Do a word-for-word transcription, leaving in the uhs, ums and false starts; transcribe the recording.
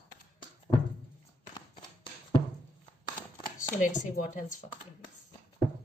So let's see what else for Aries.